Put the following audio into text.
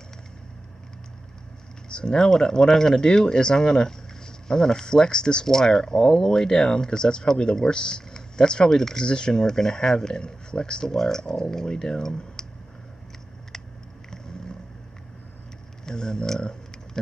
So now what I'm going to do is I'm going to flex this wire all the way down, because that's probably the worst, that's probably the position we're going to have it in. Flex the wire all the way down, and then.